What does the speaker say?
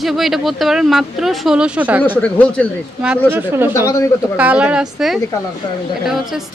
হিসেবে এটা পড়তে পারেন মাত্র 1600 টাকা। 1600 টাকা হোলসেল রেট। মাত্র 1600। দামাদামি করতে পারবেন। কালার আছে। এই যে কালারটা আমি এটা হচ্ছে।